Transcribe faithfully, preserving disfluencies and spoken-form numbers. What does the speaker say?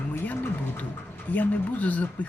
Я не буду. Я не буду запихувати.